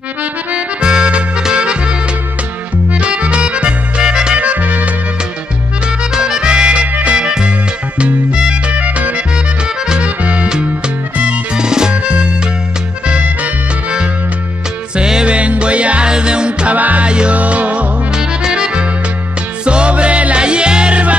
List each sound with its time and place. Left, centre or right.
0.2 s accordion: right
2.9 s music: right
4.4 s music: right
5.9 s music: centre
6.9 s music: right
7.2 s music: centre
8.7 s music: right
11.5 s music: centre
15.0 s music: centre
18.1 s music: centre